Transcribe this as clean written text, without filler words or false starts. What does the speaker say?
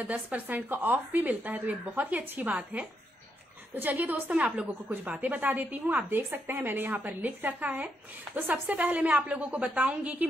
10% का ऑफ भी मिलता है, तो ये बहुत ही अच्छी बात है। तो चलिए दोस्तों, मैं आप लोगों को कुछ बातें बता देती हूँ। आप देख सकते हैं मैंने यहाँ पर लिख रखा है। तो सबसे पहले मैं आप लोगों को बताऊंगी कि